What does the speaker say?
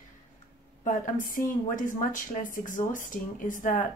But I'm seeing what is much less exhausting is that